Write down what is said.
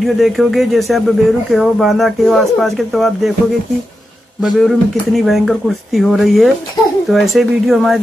Video देखोगे, जैसे आप बबेरू के हो, बांदा के हो, आसपास के, तो आप देखोगे कि बबेरू में कितनी भयंकर कुश्ती हो रही है। तो ऐसे वीडियो हमारे।